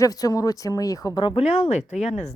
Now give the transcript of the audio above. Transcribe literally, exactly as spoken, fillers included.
Вже в цьому році ми їх обробляли, то я не знаю.